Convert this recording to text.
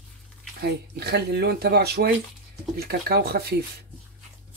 هاي نخلي اللون تبعه شوي الكاكاو خفيف.